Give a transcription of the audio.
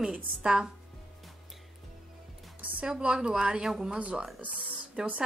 Limites, tá? Seu blog do ar em algumas horas. Deu certo?